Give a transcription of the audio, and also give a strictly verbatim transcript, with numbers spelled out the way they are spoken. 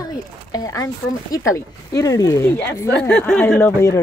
Uh, I'm from Italy. Italy. Yes. Yeah, I love Italy.